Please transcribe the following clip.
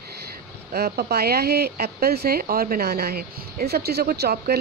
Papaya है, apples हैं और बनाना है। इन सब चीज़ों को चॉप कर।